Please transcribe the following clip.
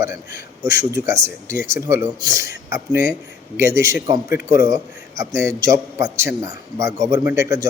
পারেন, ওই সুযোগ আছে। ডিএক্সএন হলো আপনি গ্র্যাজুয়েশন কমপ্লিট করেও আপনি জব পাচ্ছেন না বা গভর্নমেন্ট একটা জব।